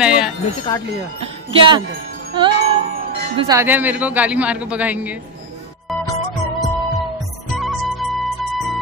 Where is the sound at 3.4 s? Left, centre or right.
Centre.